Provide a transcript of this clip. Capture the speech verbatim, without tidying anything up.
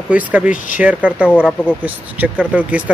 को इसका भी शेयर करता हूँ और आप लोगों को चेक करता हूँ किस तरह।